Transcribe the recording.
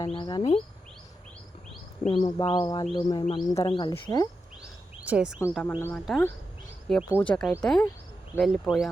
అయినా కానీ మేము బావ వాళ్ళు మేమందరం కలిసే చేసుకుంటాం అన్నమాట. ఇక పూజకైతే వెళ్ళిపోయాము.